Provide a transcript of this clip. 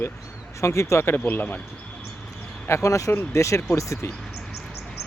সংক্ষিপ্ত আকারে বললাম আর কি। এখন আসুন দেশের পরিস্থিতি।